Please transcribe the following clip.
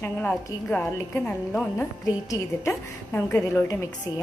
കഷ്ണങ്ങളാക്കി ഗാർലിക് നല്ല ഒന്ന് ഗ്രേറ്റ് ചെയ്തിട്ട് നമുക്കിതിലോട്ട് മിക്സ് ചെയ്യാം.